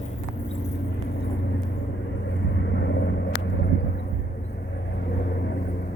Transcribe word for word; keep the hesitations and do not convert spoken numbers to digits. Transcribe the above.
(no speech)